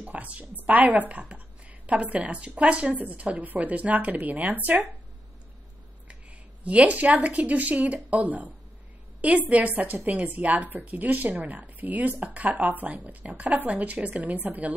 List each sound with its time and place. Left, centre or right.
0.0 s a woman's voice: right
6.6 s speech: right